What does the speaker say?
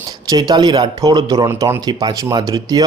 ચૈતાલી રાઠોડ ધોરણ 3થી 5માં દ્વિતીય.